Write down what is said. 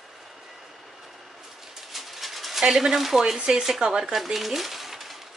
Aluminium foil से इसे cover कर देंगे।